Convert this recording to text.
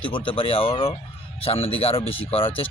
করতে পারি, আবারও সামনের দিকে আরও বেশি করার চেষ্টা।